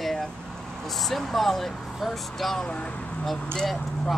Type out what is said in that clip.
The symbolic first dollar of net profit.